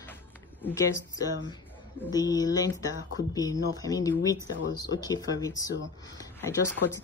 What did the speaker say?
guessed the length that could be enough. I mean the width that was okay for it, so I just cut it.